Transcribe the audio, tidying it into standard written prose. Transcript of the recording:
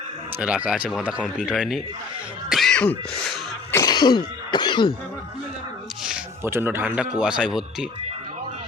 রাখা আছে, বাঁধা কমপ্লিট হয়নি। প্রচণ্ড ঠান্ডা, কুয়াশায় ভর্তি।